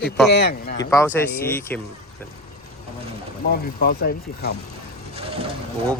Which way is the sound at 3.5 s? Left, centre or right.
Left.